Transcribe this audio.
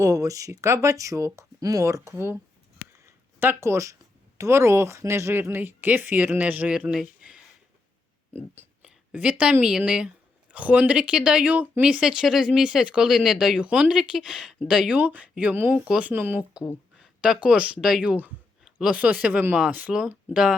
Овочі, кабачок, моркву, також творог нежирний, кефір нежирний, вітаміни. Хондрики даю місяць через місяць. Коли не даю хондрики, даю йому костну муку. Також даю лососеве масло. Да.